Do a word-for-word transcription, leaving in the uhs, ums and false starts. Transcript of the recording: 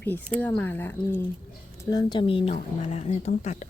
ผีเสื้อมาแล้ว มี เริ่มจะมีหนอนมาแล้วเนี่ยต้องตัด